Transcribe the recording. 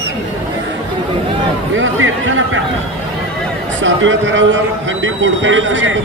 व्यवस्थित चला प्या. सातव्या थरावर हंडी फोडता येईल अशा.